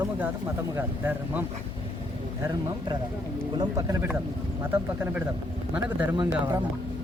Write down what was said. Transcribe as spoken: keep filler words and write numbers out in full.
కులము కాదు, మతము కాదు, ధర్మం. ధర్మం ప్రధానం. కులం పక్కన పెడదాం, మతం పక్కన పెడదాం, మనకు ధర్మం కావాలి.